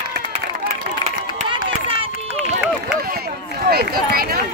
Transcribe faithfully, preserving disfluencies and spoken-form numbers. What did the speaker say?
Right now?